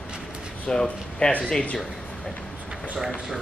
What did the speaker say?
So passes 8-0. Sorry, Mr.